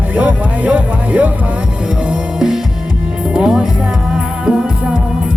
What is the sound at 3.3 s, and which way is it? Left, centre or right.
Music, centre.